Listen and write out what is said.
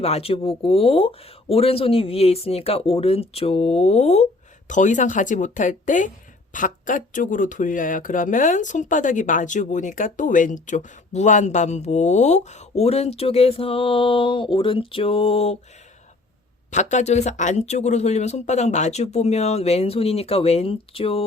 마주보고 오른손이 위에 있으니까 오른쪽. 더 이상 가지 못할 때 바깥쪽으로 돌려요. 그러면 손바닥이 마주 보니까 또 왼쪽. 무한 반복. 오른쪽에서 오른쪽. 바깥쪽에서 안쪽으로 돌리면 손바닥 마주 보면 왼손이니까 왼쪽.